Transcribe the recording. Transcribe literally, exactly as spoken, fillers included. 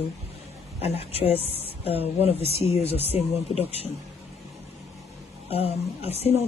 An actress, uh, one of the C E Os of Same One Production. Um, I've seen all.